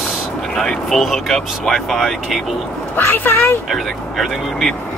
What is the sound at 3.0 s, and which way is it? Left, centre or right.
Speech, left.